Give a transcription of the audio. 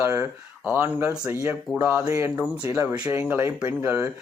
ஆண்கள் செய்யக்கூடாது என்றும் சில விஷயங்களை பெண்கள்